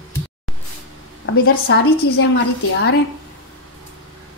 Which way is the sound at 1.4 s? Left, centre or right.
Left.